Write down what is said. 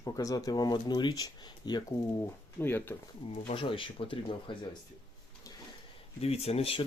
Показати вам одну річ, яку, ну, я так вважаю, що потрібна в хазяйстві. Дивіться, нещодавно.